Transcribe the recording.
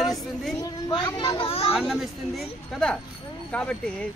ఇస్తుంది, అన్నం ఇస్తుంది కదా. కాబట్టి.